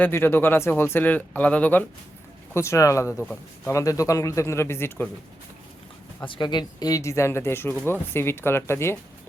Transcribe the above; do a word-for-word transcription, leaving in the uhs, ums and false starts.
দুইটা দোকান আছে, হোলসেলের আলাদা দোকান, খুচরার আলাদা দোকান। তো আমাদের দোকানগুলোতে আপনারা ভিজিট করবেন। আজকে আগে এই ডিজাইনটা দিয়ে শুরু করবো, সিভিট কালারটা দিয়ে।